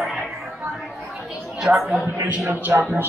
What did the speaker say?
Invitational Championship.